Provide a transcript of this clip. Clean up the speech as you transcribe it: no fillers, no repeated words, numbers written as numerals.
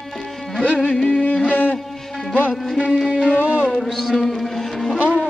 Öyle bakıyorsun.